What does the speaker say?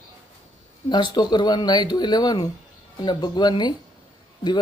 નાસ્તો કરવાનું, નાહી ધોઈ લેવાનું અને ભગવાનની.